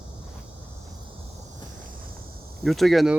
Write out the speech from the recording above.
이쪽에는.